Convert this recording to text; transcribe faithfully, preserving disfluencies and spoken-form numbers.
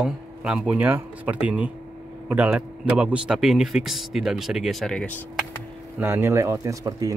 Lampunya seperti ini, udah L E D, udah bagus, tapi ini fix, tidak bisa digeser ya guys. Nah, ini layoutnya seperti ini.